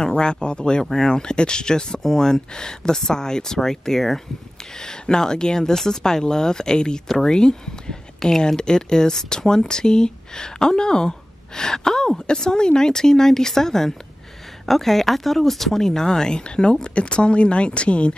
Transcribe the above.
Wrap all the way around. It's just on the sides right there. Now again, this is by Love83 and it is 20. Oh no. Oh, it's only $19.97. Okay, I thought it was 29. Nope, it's only 19.